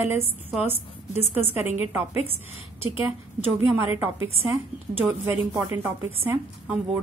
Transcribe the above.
पहले first discuss करेंगे topics, ठीक है। जो भी हमारे टॉपिक्स हैं, जो very important topics हैं, हम वो।